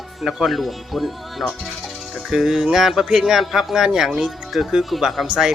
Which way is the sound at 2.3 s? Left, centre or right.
Centre.